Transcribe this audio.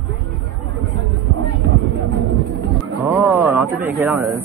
哦，然后这边也可以让人。